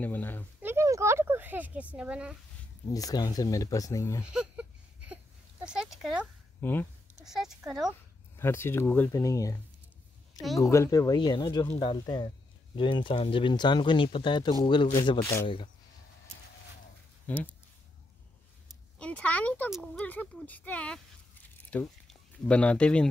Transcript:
ने बनाया? लेकिन गॉड को फिर किसने बनाया? जिसका आंसर मेरे पास नहीं है। तो सर्च करो। तो सर्च करो। हर चीज़ गूगल पे नहीं है। गूगल पे वही है ना जो हम डालते हैं, जो इंसान, जब इंसान को नहीं पता है तो गूगल को कैसे पता होएगा? इंसान ही तो गूगल से पूछते हैं। तो बनाते भी।